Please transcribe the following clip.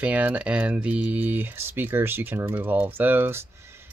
Fan and the speakers, you can remove all of those.